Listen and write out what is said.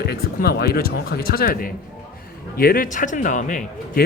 X, y를 정확하게 찾아야 돼. 얘를 찾은 다음에 얘.